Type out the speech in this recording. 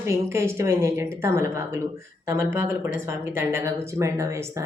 ఇంకా ఇష్టమైంది ఏంటంటే తమలపాకులు. తమలపాకులు కూడా స్వామికి దండగా గుచ్చి మెడలో వేస్తాను.